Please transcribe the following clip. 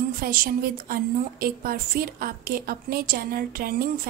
Fashion with Annu एक बार फिर आपके अपने चैनल ट्रेंडिंग।